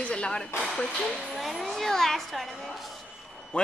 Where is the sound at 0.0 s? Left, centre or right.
Left.